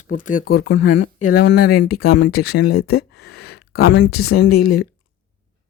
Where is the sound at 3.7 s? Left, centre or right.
Left.